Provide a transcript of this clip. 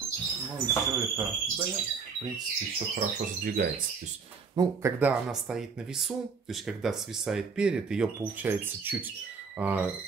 Ну и все это, да нет, в принципе, все хорошо задвигается. То есть, ну, когда она стоит на весу, то есть когда свисает перед, ее получается чуть